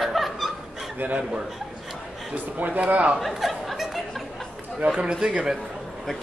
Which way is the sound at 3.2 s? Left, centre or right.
Centre.